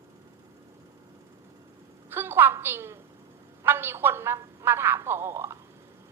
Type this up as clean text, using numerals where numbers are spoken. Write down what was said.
ซึ่งความจริง มันมีคนมาถามผอ.